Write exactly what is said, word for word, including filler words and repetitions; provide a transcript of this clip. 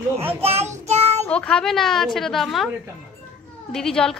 ও খাবে না, ছেড়ে দাও মা। দিদি জল।